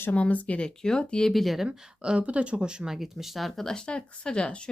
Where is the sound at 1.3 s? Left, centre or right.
Centre.